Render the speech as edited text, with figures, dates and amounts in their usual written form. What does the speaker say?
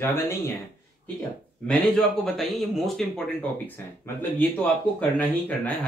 ज्यादा नहीं है, ठीक है। मैंने जो आपको बताई ये most important topics हैं, मतलब ये तो आपको करना ही करना है।